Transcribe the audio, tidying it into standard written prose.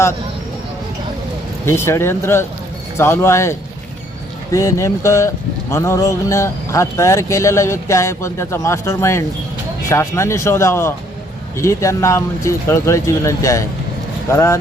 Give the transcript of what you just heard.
हे षडयंत्र चालू आहे ते नेमकं मनोरुग्ण हा तयार केलेला व्यक्ती आहे, पण त्याचा मास्टर माइंड शासनाने शोधावं ही त्यांना आमची कळकळीची विनंती आहे. कारण.